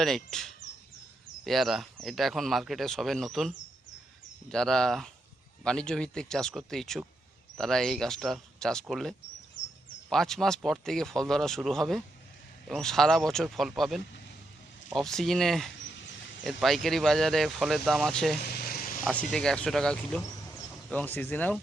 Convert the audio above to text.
8 পেয়ারা, এটা এখন মার্কেটে সবে নতুন। যারা বাণিজ্যভিত্তিক চাষ করতে ইচ্ছুক তারা এই গাছটা চাষ করলে 5 মাস পর থেকে ফল ধরা শুরু হবে এবং সারা বছর ফল পাবেন। অফ সিজনে এর পাইকারি বাজারে ফলের দাম আছে 80 থেকে 100 টাকা কিলো এবং সিজনেও।